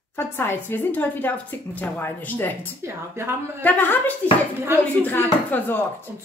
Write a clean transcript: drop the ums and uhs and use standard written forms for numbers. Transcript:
Verzeiht's, wir sind heute wieder auf Zickenterror eingestellt. Ja, wir haben... Dabei habe ich dich jetzt mit Kohlenhydraten versorgt. Und